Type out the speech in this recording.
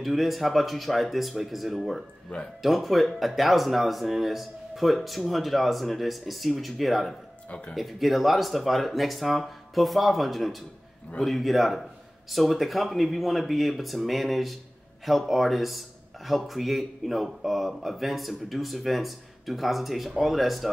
Do this. How about you try it this way because it'll work. Right. Don't put $1,000 into this. Put $200 into this and see what you get out of it. Okay. If you get a lot of stuff out of it, next time, put 500 into it. Right. What do you get out of it? So with the company, we want to be able to manage, help artists, help create, you know, events and produce events, do consultation, all of that stuff.